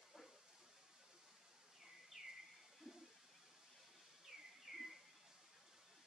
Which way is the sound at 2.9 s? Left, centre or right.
Right.